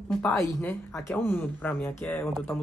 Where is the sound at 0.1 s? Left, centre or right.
Centre.